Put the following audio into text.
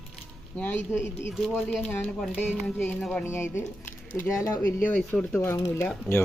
ഞാൻ ഇതുപോലെയാണ് ഞാൻ പണ്ടേ ഞാൻ ചെയ്യുന്ന പണിയാണ് ഇത്. ഉജാല വലിയ പൈസ കൊടുത്ത് വാങ്ങൂല.